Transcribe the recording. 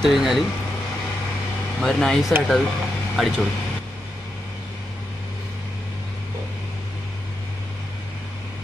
കഴിഞ്ഞാൽ അവർ നൈസായിട്ടത് അടിച്ചോളും.